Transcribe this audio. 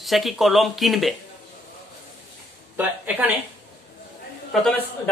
সে কি কলম কিনবে? তো এখানে প্রথমে।